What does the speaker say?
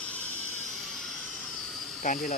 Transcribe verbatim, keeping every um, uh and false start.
การที่เรา